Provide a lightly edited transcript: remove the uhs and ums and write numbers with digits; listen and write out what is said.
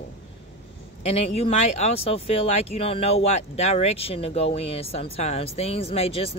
And then you might also feel like you don't know what direction to go in sometimes. Things may just